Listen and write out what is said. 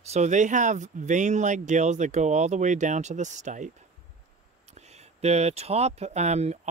So they have vein-like gills that go all the way down to the stipe. The top